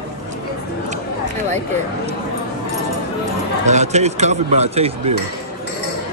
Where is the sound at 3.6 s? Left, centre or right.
Right.